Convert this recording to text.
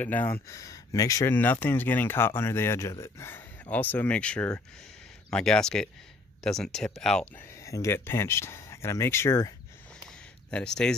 It down, make sure nothing's getting caught under the edge of it. Also make sure my gasket doesn't tip out and get pinched. I got to make sure that it stays.